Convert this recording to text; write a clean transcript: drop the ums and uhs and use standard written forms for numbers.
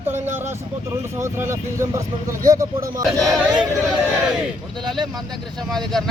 తెలంగాణ రాష్ట్ర ప్రభుత్వం 2 సంవత్సరాల ఫీజు రింబర్స్మెంట్ విడుదల చేయకపోవడం. విడుదలే మందకృష్ణ మాదిగ.